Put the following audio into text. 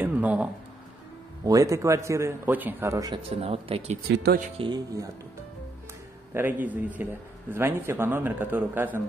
Но у этой квартиры очень хорошая цена. Вот такие цветочки, и я тут. Дорогие зрители, звоните по номеру, который указан.